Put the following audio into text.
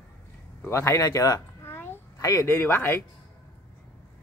Có thấy nó chưa? Thấy. Thấy rồi đi đi bắt đi.